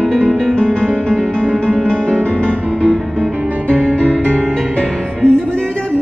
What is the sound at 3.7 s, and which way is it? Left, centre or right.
Music, left.